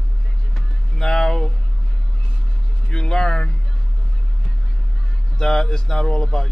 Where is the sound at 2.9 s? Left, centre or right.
Centre.